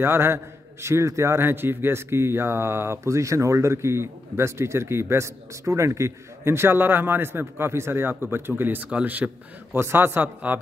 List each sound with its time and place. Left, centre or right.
0.0 s a man's voice: right